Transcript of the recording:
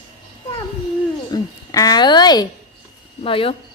อาเอ้ย บอกอยู่